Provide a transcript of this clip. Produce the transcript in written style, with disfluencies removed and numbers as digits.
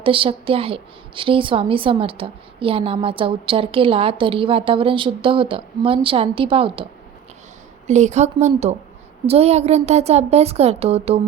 शक्ती आहे. श्री स्वामी समर्थ या नामाचा उच्चार केला तरी वातावरण शुद्ध होतं, मन शांती पावतं. लेखक म्हणतो, जो या ग्रंथाचा अभ्यास करतो तो.